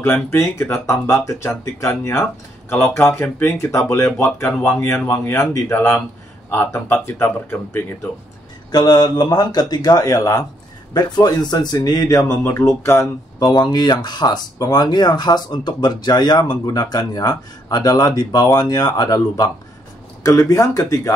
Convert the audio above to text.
Glamping, kita tambah kecantikannya. Kalau car camping, kita boleh buatkan wangian-wangian di dalam tempat kita bercamping itu. Kelemahan ketiga ialah backflow incense ini dia memerlukan pewangi yang khas. Pewangi yang khas untuk berjaya menggunakannya adalah di bawahnya ada lubang. Kelebihan ketiga.